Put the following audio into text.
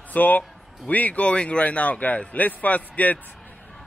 So we going right now, guys. Let's first get.